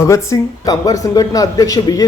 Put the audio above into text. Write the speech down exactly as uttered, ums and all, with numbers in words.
भगतसिंग, कामगार संघटना अध्यक्ष विजय.